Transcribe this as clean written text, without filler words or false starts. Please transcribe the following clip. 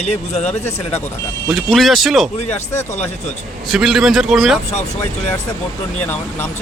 বোঝা যাবে যে ছেলেটা কোথাকার। বলছি পুলিশ আসছিল? পুলিশ আসছে, তল্লাশি চলছে। সিভিল ডিফেন্সের কর্মীরা সবাই চলে আসছে, বোট টোট নিয়ে নামছে।